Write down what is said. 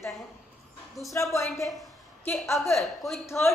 है। दूसरा पॉइंट है कि अगर कोई थर्ड